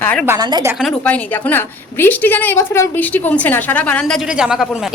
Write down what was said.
আর বারান্দায় দেখানোর উপায় নেই, দেখো না বৃষ্টি যেন এবছর আর বৃষ্টি কমছে না, সারা বারান্দা জুড়ে জামা কাপড়।